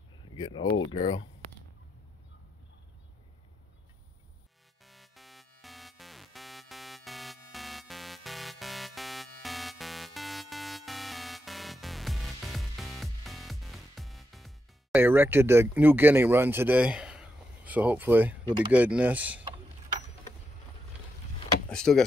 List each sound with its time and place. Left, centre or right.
0.4 s speech: centre
4.8 s music: centre
18.7 s speech: centre
21.6 s vehicle: centre